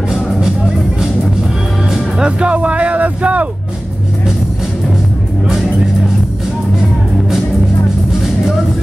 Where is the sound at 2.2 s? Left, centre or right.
Right.